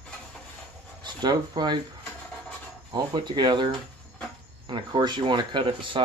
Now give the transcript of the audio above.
Stovepipe all put together, and of course you want to cut at the